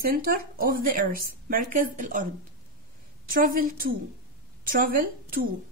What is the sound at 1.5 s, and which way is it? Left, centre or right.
Speech, right.